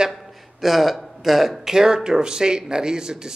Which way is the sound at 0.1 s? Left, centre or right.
Centre.